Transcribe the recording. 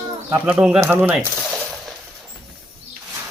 आपला डोंगर हलू नाही.